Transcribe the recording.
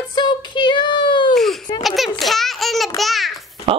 It's so cute. It's a cat in the bath.